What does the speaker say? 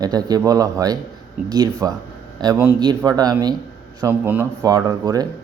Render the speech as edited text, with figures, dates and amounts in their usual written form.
এটাকে বলা হয় গিরফা। এবং গিরফাটা আমি সম্পূর্ণ পাউডার করে।